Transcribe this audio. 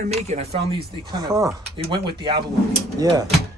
Make it. I found these. They kind of they went with the abalone. Yeah.